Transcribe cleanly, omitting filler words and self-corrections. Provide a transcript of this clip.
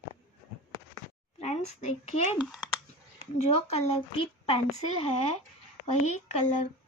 Friends देखिए, जो colour की पेंसिल है वही कलर।